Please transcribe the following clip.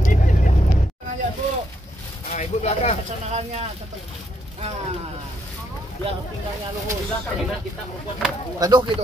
Aja, Bu. Nah, Ibu belakang. Kesenangannya cepat. Nah, biar pinggangnya lurus. Teduh gitu.